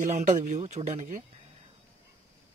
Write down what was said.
ఇలా ఉంటుంది వ్యూ చూడడానికి.